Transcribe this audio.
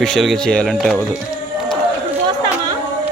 అఫీషియల్గా చేయాలంటే అవ్వదు. ఇప్పుడు పోస్తామా?